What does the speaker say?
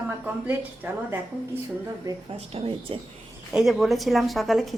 আমার কমপ্লিট। চলো দেখো কি সুন্দর ব্রেকফাস্টটা হয়েছে। এই যে বলেছিলাম সকালে।